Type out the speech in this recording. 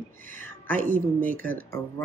I even make a